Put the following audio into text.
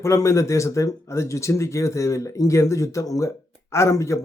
புலம்பெயர்ந்த தேசத்தையும் அதை சிந்திக்கவே தேவையில்லை. இங்கேருந்து யுத்தம் உங்கள் ஆரம்பிக்க.